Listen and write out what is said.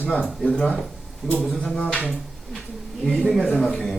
얘들아, 이거 무슨 삼각형? 이등변 삼각형이에요.